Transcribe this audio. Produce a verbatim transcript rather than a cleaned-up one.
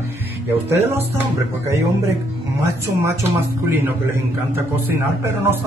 Y a ustedes los hombres, porque hay hombres macho, macho masculino que les encanta cocinar, pero no saben.